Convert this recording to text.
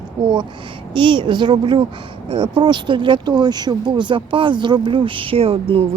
О, і зроблю просто для того, щоб був запас, зроблю ще одну.